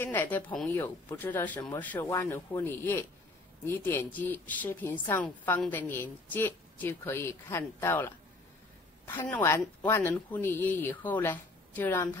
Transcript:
新来的朋友不知道什么是万能护理液，你点击视频上方的链接就可以看到了。喷完万能护理液以后呢，就让它。